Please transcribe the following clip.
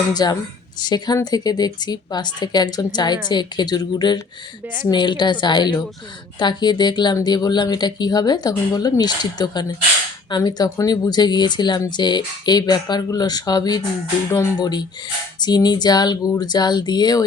সরঞ্জাম। সেখান থেকে দেখছি পাশ থেকে একজন চাইছে খেজুর গুড়ের স্মেলটা চাইলো। তাকিয়ে দেখলাম, দিয়ে বললাম এটা কি হবে? তখন বললো মিষ্টির দোকানে। আমি তখনই বুঝে গিয়েছিলাম যে এই ব্যাপারগুলো সবই দু নম্বরই, চিনি জাল গুড় জাল দিয়ে।